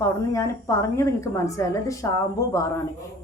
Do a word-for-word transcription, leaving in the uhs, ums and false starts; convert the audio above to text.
അപ്പോൾ അവിടെ നിന്ന് ഞാൻ പറഞ്ഞത് നിങ്ങൾക്ക് മനസ്സിലായില്ല. ഇത് ഷാമ്പു ബാറാണ്.